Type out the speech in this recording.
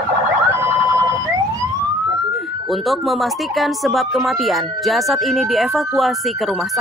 Untuk memastikan sebab kematian, jasad ini dievakuasi ke rumah sakit.